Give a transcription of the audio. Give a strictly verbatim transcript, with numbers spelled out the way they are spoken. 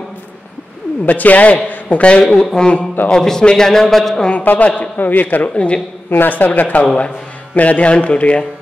बच्चे आए, वो कहे हम ऑफिस में जाना, बच हम पापा ये करो, नाश्ता रखा हुआ है, मेरा ध्यान टूट गया।